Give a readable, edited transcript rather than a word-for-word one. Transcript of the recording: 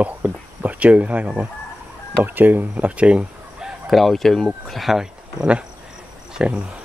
ដោះជើងហើយបងប្អូន ដោះជើងក្រោយជើងមុខខ្លះហើយបងណា។ ចឹង។